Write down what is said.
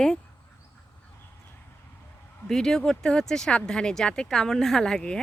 Video করতে হচ্ছে সাবধানে যাতে কামড় না লাগে।